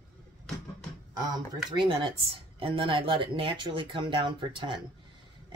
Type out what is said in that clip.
For 3 minutes, and then I let it naturally come down for 10.